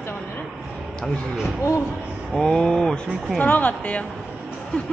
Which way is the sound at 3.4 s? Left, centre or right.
Left.